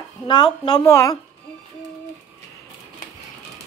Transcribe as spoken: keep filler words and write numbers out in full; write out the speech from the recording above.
No, no more.